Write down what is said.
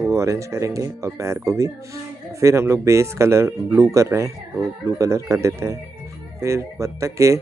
वो ऑरेंज करेंगे और पैर को भी। फिर हम लोग base colour blue कर रहे हैं तो ब्लू कलर कर देते हैं। फिर बत्तख के।